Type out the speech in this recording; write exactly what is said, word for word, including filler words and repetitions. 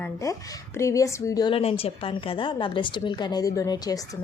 అంటే ప్రీవియస్ వీడియోలో నేను చెప్పాను కదా, నా బ్రెస్ట్ మిల్క్ అనేది డొనేట్ చేస్తున్నాను.